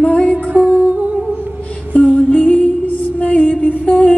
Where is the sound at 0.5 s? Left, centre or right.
Right.